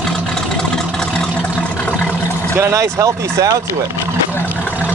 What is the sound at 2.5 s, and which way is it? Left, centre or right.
Speech, right.